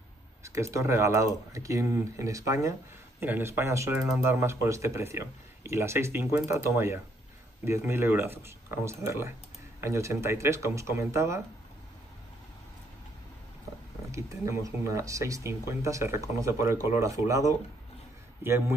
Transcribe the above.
Es que esto es regalado. Aquí en España, mira, en España suelen andar más por este precio. Y la 650, toma ya, 10.000 eurazos. Vamos a verla. Año 83, como os comentaba. Aquí tenemos una 650, se reconoce por el color azulado y hay muy